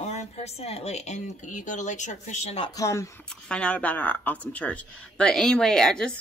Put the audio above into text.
Or in person and you go to lakeshorechristian.com, find out about our awesome church. But anyway, I just